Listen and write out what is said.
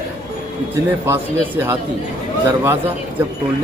इतने फासले से हाथी दरवाज़ा जब तोड़ने।